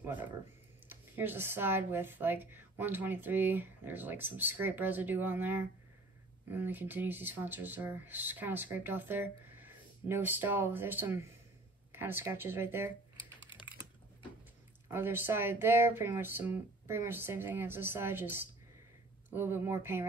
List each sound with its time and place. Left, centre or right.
0.0 s speech: centre
13.4 s typing: centre
14.9 s speech: centre